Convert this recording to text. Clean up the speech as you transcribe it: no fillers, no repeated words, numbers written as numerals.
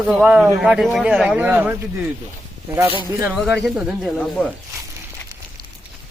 તો કાઢી પછી રાખી. આપી દેવી તો. આ કોક બીજાને વગાડશે ને તો ધંધે લાગે. બસ.